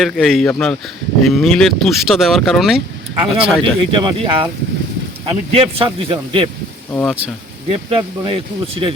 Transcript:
এই আপনার এই মিলের তুষটা দেওয়ার কারণে আলগা মাটি, এইটা মাটি। আর আমি ডেপ সার দিয়েছিলাম, ডেপ। ও আচ্ছা। ডেপটা মানে একটু ছিঁড়ে।